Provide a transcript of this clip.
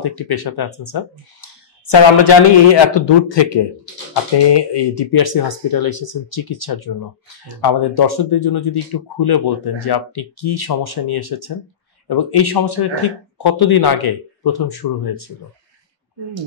একটি পেশাতে আছেন sir. Sir, আমরা জানি এই এত দূর থেকে আপনি এই ডিপিআরসি হসপিটালে এসেছেন চিকিৎসার জন্য। আমাদের দর্শকদের জন্য যদি একটু খুলে বলতেন যে আপনি কি সমস্যা নিয়ে এসেছেন এবং এই সমস্যাটা ঠিক কতদিন আগে প্রথম শুরু হয়েছিল?